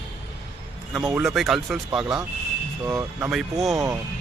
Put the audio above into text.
நம்ம உள்ளே போய் கல்ச்சுரல்ஸ் பார்க்கலாம். ஸோ நம்ம இப்போவும்.